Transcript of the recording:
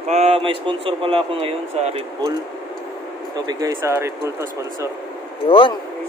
May sponsor pala ako ngayon sa Red Bull. Ito bigay sa Red Bull to sponsor. Yun.